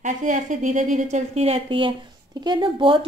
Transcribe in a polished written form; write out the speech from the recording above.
ऐसे ऐसे धीरे धीरे चलती रहती है, ठीक है ना। बहुत।